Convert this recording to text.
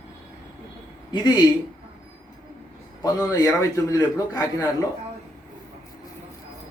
ఇది 1929లో ఎప్పుడో కాకినాడలో.